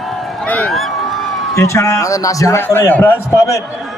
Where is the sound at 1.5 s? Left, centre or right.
Left.